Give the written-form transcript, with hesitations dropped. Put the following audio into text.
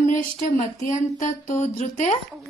मृष्टमत्यन्ततो द्रुते।